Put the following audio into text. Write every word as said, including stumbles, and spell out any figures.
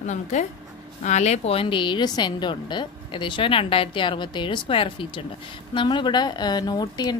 നമുക്ക് നാല് പോയിൻറ്റ് ഏഴ് സെൻറ്റ് ഉണ്ട്, ഏകദേശം രണ്ടായിരത്തി അറുപത്തേഴ് സ്ക്വയർ ഫീറ്റ് ഉണ്ട്. നമ്മളിവിടെ നോട്ട് ചെയ്യേണ്ട.